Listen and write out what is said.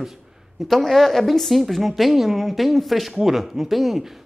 Então é bem simples, não tem frescura, não tem.